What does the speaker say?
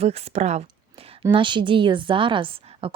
Справ. Наші дії зараз.